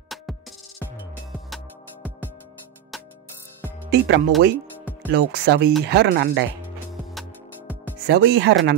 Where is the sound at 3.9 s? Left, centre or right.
Right.